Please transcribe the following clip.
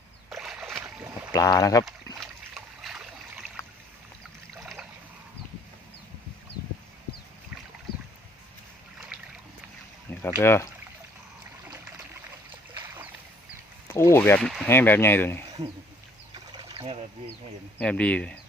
ปลานะครับ นี่ครับเด้อ โอ้ แบบแห้งแบบใหญ่ตัวนี้ เนี่ยแบบดีไม่เห็น แบบดีเลย